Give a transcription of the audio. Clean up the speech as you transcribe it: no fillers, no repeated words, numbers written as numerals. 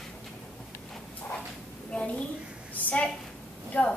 Ready, set, go.